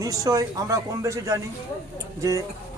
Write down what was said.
নিশ্চয়ই আমরা কম বেশি জানি যে।